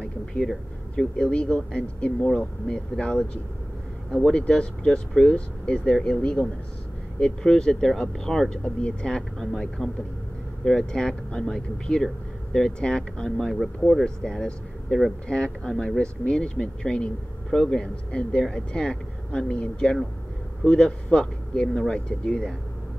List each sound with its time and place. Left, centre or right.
0.0 s a sound: centre
0.9 s speech: centre
4.3 s speech: centre